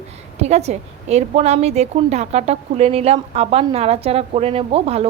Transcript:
ঠিক আছে? এরপর আমি দেখুন ঢাকাটা খুলে নিলাম, আবার নাড়াচাড়া করে নেব ভালো।